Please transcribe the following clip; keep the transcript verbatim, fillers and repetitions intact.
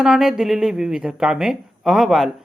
शासनाने दिलेली विविध कामे, अहवाल.